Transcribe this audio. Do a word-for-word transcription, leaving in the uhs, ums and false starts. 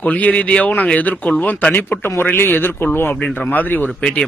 கொள்கை ரீதியாகவும் நாங்கள் எதிர்கொள்வோம், தனிப்பட்ட முறையிலையும் எதிர்கொள்வோம் அப்படின்ற மாதிரி ஒரு பேட்டியை.